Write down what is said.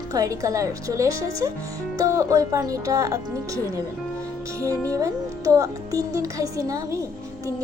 খয়েরি কালার চলে এসেছে। তো ওই পানিটা আপনি খেয়ে নেবেন। তো 3 দিন খাইছি না আমি, 3 দিন।